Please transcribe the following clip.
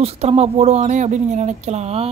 சுத்தமாக போடுவானே அப்படின்னு நீங்கள் நினைக்கலாம்.